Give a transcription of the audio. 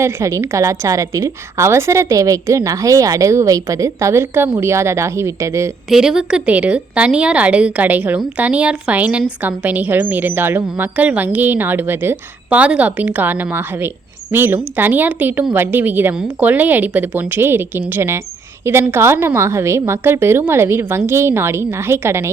தமிழர்களின் கலாச்சாரத்தில் அவசர தேவைக்கு நகையை அடகு வைப்பது தவிர்க்க முடியாததாகிவிட்டது. தெருவுக்கு தெரு தனியார் அடகு கடைகளும் தனியார் ஃபைனான்ஸ் கம்பெனிகளும் இருந்தாலும் மக்கள் வங்கியை நாடுவது பாதுகாப்பின் காரணமாகவே. மேலும் தனியார் தீட்டும் வட்டி விகிதமும் கொள்ளை அடிப்பது போன்றே இருக்கின்றன. இதன் காரணமாகவே மக்கள் பெருமளவில் வங்கியை நாடி நகை கடனை.